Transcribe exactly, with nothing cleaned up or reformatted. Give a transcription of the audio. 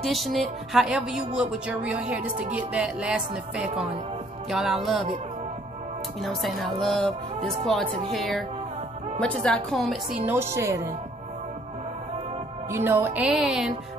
Condition it however you would with your real hair, just to get that lasting effect on it. Y'all, I love it. You know what I'm saying? I love this quality of hair. Much as I comb it, see, no shedding. You know, and